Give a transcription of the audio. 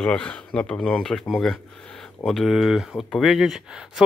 Na pewno Wam coś pomogę odpowiedzieć.